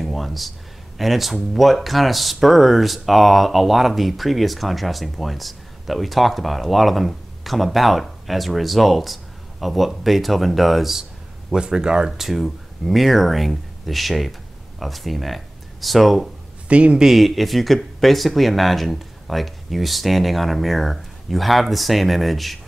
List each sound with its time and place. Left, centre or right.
0.0 s a sound: centre
0.9 s speech: centre
11.5 s speech: centre
12.1 s speech: centre
16.6 s a man's voice: right
17.0 s speech: centre